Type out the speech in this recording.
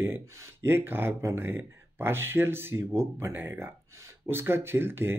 ये कार्बन है partial CO बनाएगा। उसका चलते।